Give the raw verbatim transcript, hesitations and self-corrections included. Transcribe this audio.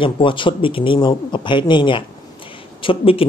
ចំពោះឈុតប៊ីគីនីមួយប្រភេទនេះនេះឈុតប៊ីគី។